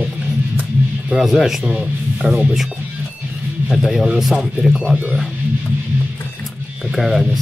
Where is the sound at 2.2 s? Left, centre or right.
Centre.